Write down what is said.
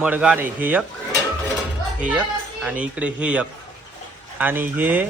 Mudguard आहे, हे एक, हे एक आणि इकडे हे एक आणि हे.